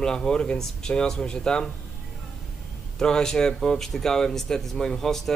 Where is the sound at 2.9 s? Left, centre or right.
Centre.